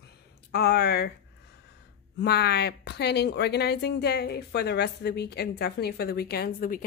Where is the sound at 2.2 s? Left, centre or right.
Left.